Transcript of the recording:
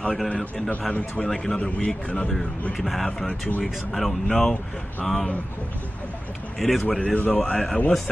Probably gonna end up having to wait like another week, another week and a half, another 2 weeks. I don't know. It is what it is though. I was